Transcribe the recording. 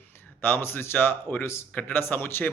താമസിച്ച ഒരു കെട്ടിട സമുച്ചയം.